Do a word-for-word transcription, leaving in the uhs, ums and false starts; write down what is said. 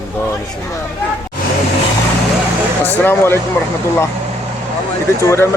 അസ്സലാമു അലൈക്കും വറഹമത്തുള്ള. ഇത് ചൂരൽമല.